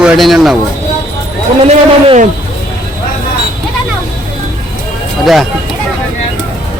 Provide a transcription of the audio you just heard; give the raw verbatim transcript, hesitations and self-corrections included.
এটা নেন না। কোন নেবে মামু? এটা।